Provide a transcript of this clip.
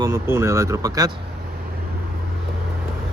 Вами повний електропакет.